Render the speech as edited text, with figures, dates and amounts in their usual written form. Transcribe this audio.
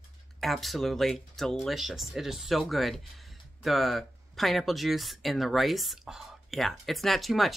Absolutely delicious. It is so good. The pineapple juice in the rice, oh, yeah, it's not too much.